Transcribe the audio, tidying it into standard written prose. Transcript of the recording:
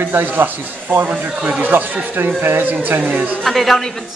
Those glasses, 500 quid. He's lost 15 pairs in 10 years. And they don't even